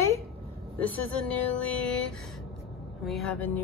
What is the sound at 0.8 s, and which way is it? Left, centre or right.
A woman's voice, centre.